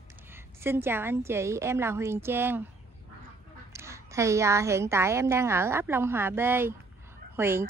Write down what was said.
Xin chào anh chị, em là Huyền Trang. Thì hiện tại em đang ở ấp Long Hòa B, huyện.